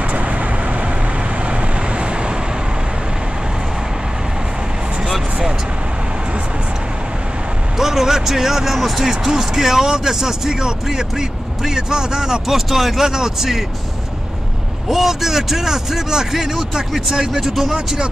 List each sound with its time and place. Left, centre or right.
0.0 s vehicle: right
7.7 s speech: centre
12.4 s speech: centre
13.0 s speech: centre
14.9 s speech: centre